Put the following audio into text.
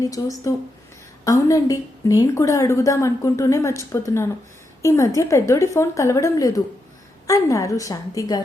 చూస్తూ. అవునండి, నేను కూడా అడుగుదాం అనుకుంటూనే మర్చిపోతున్నాను. ఈ మధ్య పెద్దోడి ఫోన్ కలవడం లేదు అన్నారు శాంతి గారు.